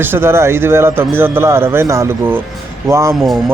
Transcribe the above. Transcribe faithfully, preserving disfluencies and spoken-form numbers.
గరిష్ట ధర ఐదు వేల తొమ్మిది వందల అరవై నాలుగు. వాము.